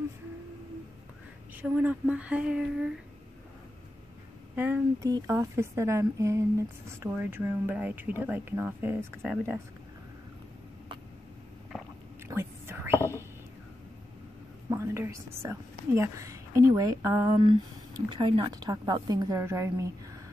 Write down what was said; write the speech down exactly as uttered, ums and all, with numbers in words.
Showing off my hair. And the office that I'm in, it's a storage room, but I treat it like an office because I have a desk with three monitors. So yeah, anyway, um, I'm trying not to talk about things that are driving me